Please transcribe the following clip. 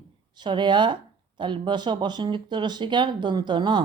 সরেয়া তালব্য শ বসনযুক্ত রসিকার দন্ত ন।